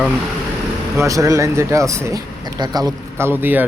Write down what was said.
কারণ ফ্লাশারের লাইন যেটা আছে একটা কালো কালো দিয়ে।